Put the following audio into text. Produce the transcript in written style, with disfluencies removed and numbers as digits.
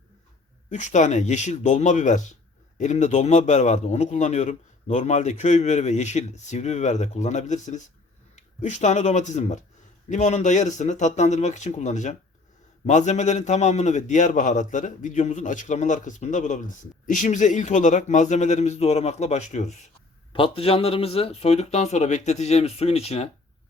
3 tane yeşil dolma biber. Elimde dolma biber vardı, onu kullanıyorum. Normalde köy biberi ve yeşil sivri biber de kullanabilirsiniz. 3 tane domatesim var. Limonun da yarısını tatlandırmak için kullanacağım. Malzemelerin tamamını ve diğer baharatları videomuzun açıklamalar kısmında bulabilirsiniz. İşimize ilk olarak malzemelerimizi doğramakla başlıyoruz. Patlıcanlarımızı soyduktan sonra bekleteceğimiz suyun içine